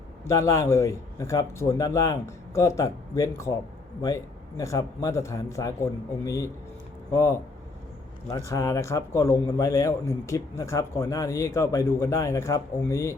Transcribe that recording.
ด้านล่างเลยนะครับ ส่วนด้านล่างก็ตัดเว้นขอบไว้นะครับ มาตรฐานสากลองค์นี้ ก็ ราคานะครับก็ลงกันไว้แล้ว1คลิปนะครับ ก่อนหน้านี้ก็ไปดูกันได้นะครับ องค์นี้